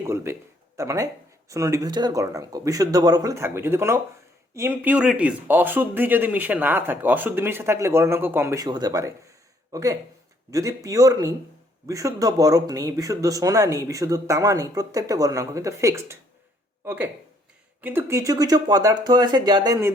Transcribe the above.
গলবে, তার মানে 0 ডিগ্রি হচ্ছে তার গলনাঙ্ক। বিশুদ্ধ বরফ হলে থাকবে। যদি কোনো ইম্পিউরিটিস, অশুদ্ধি যদি মিশে না থাকে, অশুদ্ধি মিশে থাকলে গলনাঙ্ক কম বেশি হতে পারে। ওকে, যদি পিওর নিই, বিশুদ্ধ বরফ নিই, বিশুদ্ধ সোনা নিই, বিশুদ্ধ তামা নিই, প্রত্যেকটা গলনাঙ্ক কিন্তু ফিক্সড। ওকে, কিন্তু কিছু কিছু পদার্থ আছে যাদের